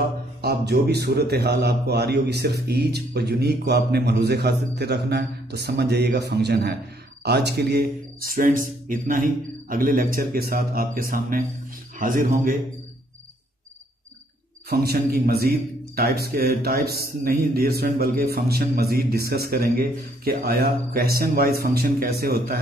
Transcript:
आप जो भी सूरत हाल आपको आ रही होगी, सिर्फ ईच और यूनिक को आपने मलहूज़ खातिर रखना है, तो समझ जाइएगा फंक्शन है। आज के लिए स्टूडेंट्स इतना ही, अगले लेक्चर के साथ आपके सामने हाजिर होंगे फंक्शन की मजीद टाइप्स के, टाइप्स नहीं डियर स्टूडेंट बल्कि फंक्शन मजीद डिस्कस करेंगे कि आया question wise function कैसे होता है।